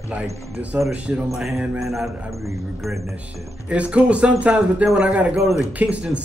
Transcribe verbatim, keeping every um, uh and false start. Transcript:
Like this other shit on my hand, man, I, I be regretting that shit. It's cool sometimes, but then when I gotta go to the Kingston